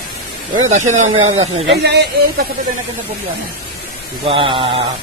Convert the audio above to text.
Oi, da·sina ang da·sina. Ei, ei, ei, ei, Ba.